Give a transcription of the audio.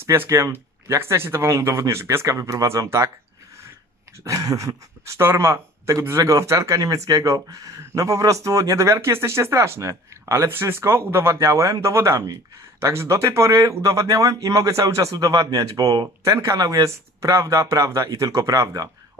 Z pieskiem. Jak chcecie, to wam udowodnię, że pieska wyprowadzam, tak. Sztorma, tego dużego owczarka niemieckiego. No po prostu niedowiarki jesteście straszne. Ale wszystko udowadniałem dowodami. Także do tej pory udowadniałem i mogę cały czas udowadniać, bo ten kanał jest prawda, prawda i tylko prawda.